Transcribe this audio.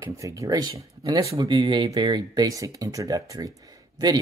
Configuration. And this will be a very basic introductory video.